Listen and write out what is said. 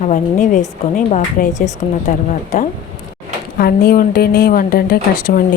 అవన్నీ వేసుకొని బాగా ఫ్రై చేసుకున్న తర్వాత అన్నీ ఉంటేనే వంట అంటే కష్టమండి.